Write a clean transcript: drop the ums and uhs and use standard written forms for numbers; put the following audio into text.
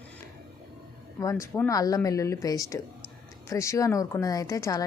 1 spoon అల్లం వెల్లుల్లి paste. ఫ్రెష్గా నూరుకున్నది అయితే చాలా.